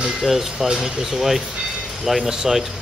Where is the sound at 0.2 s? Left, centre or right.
Centre.